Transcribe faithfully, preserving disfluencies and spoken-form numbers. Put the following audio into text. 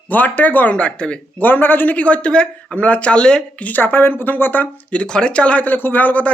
ঘরটাকে গরম রাখতে হবে। গরম রাখার জন্য কী করতে হবে? আপনারা চালে কিছু চাপাবেন প্রথম কথা। যদি খড়ের চাল হয় তাহলে খুব ভালো কথা।